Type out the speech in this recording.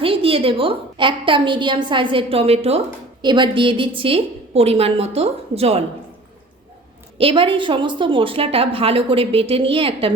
দিয়ে দেব একটা মিডিয়াম সাইজের টমেটো। এবার দিয়ে দিচ্ছি পরিমাণ মতো জল। এবার এই সমস্ত মশলাটা ভালো করে বেটে নিয়ে একটা